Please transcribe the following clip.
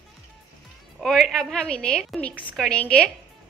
और अब हम इन्हें मिक्स करेंगे।